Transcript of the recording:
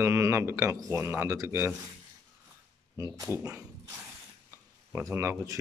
他们那边干活，拿的这个蘑菇，晚上拿回去。